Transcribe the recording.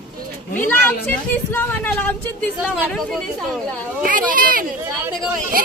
मी लांबचीच दिसला म्हणा, लांबचीच दिसला म्हणून मी सांगला.